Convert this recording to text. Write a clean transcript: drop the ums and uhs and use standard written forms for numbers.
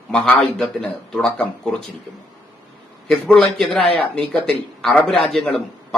മഹായുദ്ധത്തിന് തുടക്കം കുറിച്ചിരിക്കുന്നു. ഹിസ്ബുള്ളയ്ക്കെതിരായ നീക്കത്തിൽ അറബ് രാജ്യങ്ങളും